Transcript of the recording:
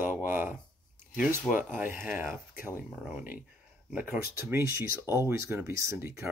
So here's what I have, Kelli Maroney. And of course, to me, she's always going to be Cindy.